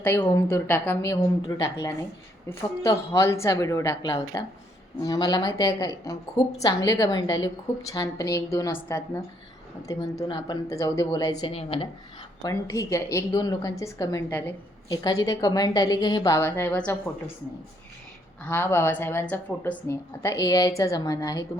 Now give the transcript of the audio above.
ताई home tour टाका. मी home tour टाकला नाही, मी फक्त हॉलचा व्हिडिओ टाकला होता. मला माहीत आहे काय खूप चांगले कमेंट आले, खूप छान. पण एक दोन असतात ना, ते म्हणतो ना आपण, तर जाऊ दे, बोलायचे नाही मला, पण ठीक आहे. एक दोन लोकांचेच कमेंट आले. एकाची ते कमेंट आले की हे बाबासाहेबाचा फोटोच नाही, हा बाबासाहेबांचा फोटोच नाही. आता AIचा जमाना आहे.